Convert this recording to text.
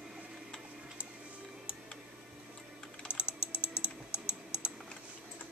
(no speech)